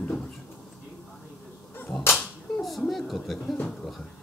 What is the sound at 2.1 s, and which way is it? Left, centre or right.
Whip, centre.